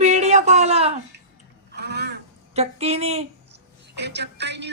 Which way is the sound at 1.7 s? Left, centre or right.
Right.